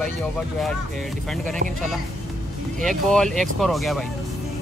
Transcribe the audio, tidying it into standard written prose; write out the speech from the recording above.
भाई ये ओवर जो है डिफेंड करेंगे इंशाल्लाह। एक बॉल एक स्कोर हो गया भाई।